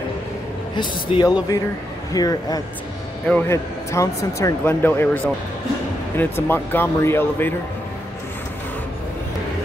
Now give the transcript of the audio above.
This is the elevator here at Arrowhead Town Center in Glendale, Arizona. And it's a Montgomery elevator.